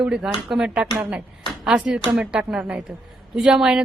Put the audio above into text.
एवढी घाण कमेंट टाकणार नाही, असली कमेंट टाकणार नाही. तर तुझ्या मायने.